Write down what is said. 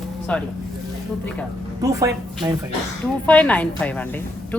Sorry, 23 కాదు. 2595. 2595 అండి.